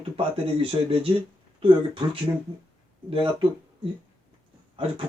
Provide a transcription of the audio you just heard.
또 배터리가 있어야 되지. 또 여기 불 켜는 내가 또 아주.